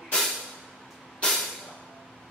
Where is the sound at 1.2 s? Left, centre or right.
Left.